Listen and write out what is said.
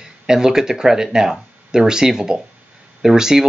And look at the credit now, the receivable. The receivable.